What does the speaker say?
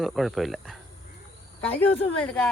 കുഴപ്പമില്ല. കഴിഞ്ഞ ദിവസം.